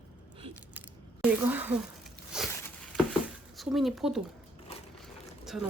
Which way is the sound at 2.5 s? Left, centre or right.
Centre.